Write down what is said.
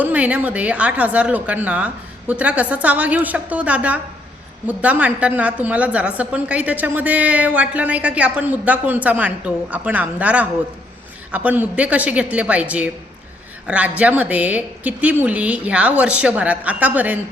2 महिन्यामध्ये 8,000 लोकांना कुत्रा कसा चावा घेऊ शकतो दादा? मुद्दा मांडताना तुम्हाला जरासं पण काही त्याच्यामध्ये वाटलं नाही का की आपण मुद्दा कोणचा मांडतो, आपण आमदार आहोत, आपण मुद्दे कसे घेतले पाहिजे? राज्यामध्ये किती मुली ह्या वर्षभरात आतापर्यंत?